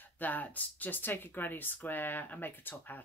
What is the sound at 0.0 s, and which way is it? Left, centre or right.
Speech, left.